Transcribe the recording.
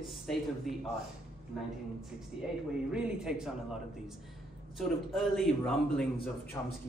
State of the Art, 1968, where he really takes on a lot of these sort of early rumblings of Chomsky.